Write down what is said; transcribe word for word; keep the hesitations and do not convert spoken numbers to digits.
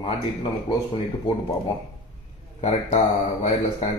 மாட்டிட்டு நம்ம க்ளோஸ் பண்ணிவிட்டு போட்டு பார்ப்போம். கரெக்டாக வயர்லெஸ் கனெக்ட்.